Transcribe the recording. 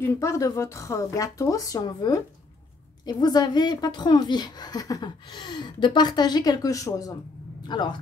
D'une part de votre gâteau, si on veut, et vous avez pas trop envie de partager quelque chose. Alors,